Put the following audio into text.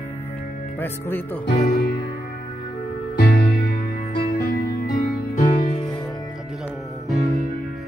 Presko rito. Ayan. Kanilang.